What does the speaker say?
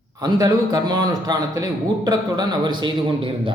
அந்த அளவு கர்மானுஷ்டானத்திலே ஊற்றத்துடன் அவர் செய்து கொண்டிருந்தார்.